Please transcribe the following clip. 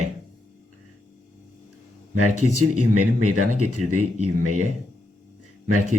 Merkezcil ivmenin meydana getirdiği ivmeye merkezcil